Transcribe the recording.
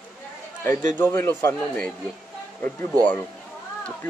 Ed è dove lo fanno meglio, è più buono, è più.